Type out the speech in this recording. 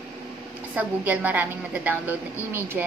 Sa Google, maraming madadownload na images.